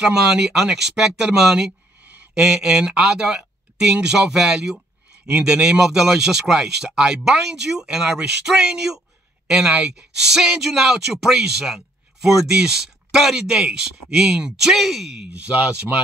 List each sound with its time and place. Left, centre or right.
0.0 s speech: centre
15.3 s speech: centre